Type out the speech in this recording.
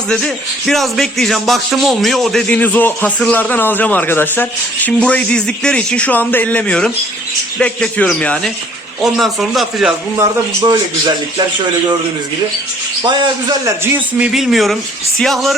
Dedi. Biraz bekleyeceğim. Baktım olmuyor. O dediğiniz o hasırlardan alacağım arkadaşlar. Şimdi burayı dizdikleri için şu anda ellemiyorum. Bekletiyorum yani. Ondan sonra da atacağız. Bunlar da böyle güzellikler. Şöyle gördüğünüz gibi. Bayağı güzeller. Cins mi bilmiyorum. Siyahları